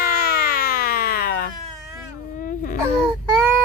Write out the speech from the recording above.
ว